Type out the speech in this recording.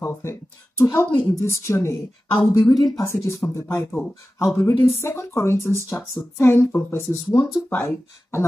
Him. To help me in this journey, I will be reading passages from the Bible. I'll be reading 2 Corinthians chapter 10 from verses 1 to 5, and